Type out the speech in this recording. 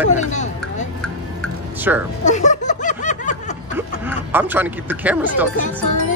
29, right? Sure. I'm trying to keep the camera still.